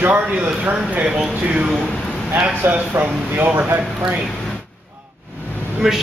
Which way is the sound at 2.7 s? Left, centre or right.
Right.